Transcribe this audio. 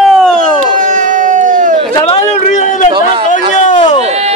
¡Chaval, un ruido de verdad, coño!